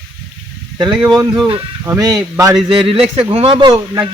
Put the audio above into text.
তাহলে কি বন্ধু আমি বাড়ি যেয়ে রিল্যাক্সে ঘুমাবো নাকি?